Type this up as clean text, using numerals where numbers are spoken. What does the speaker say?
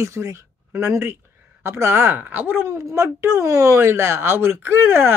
துறை நன்றி. அப்புறம் அவரு மட்டும் இல்லை, அவர் கீழே.